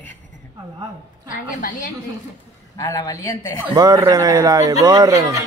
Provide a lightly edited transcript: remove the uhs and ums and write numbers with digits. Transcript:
Alguien valiente. A la valiente. Bórreme, bórreme.